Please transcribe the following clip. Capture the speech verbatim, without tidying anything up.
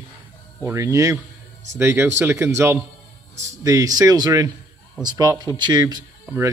Already new. So there you go, silicon's on, the seals are in on spark plug tubes. I'm ready.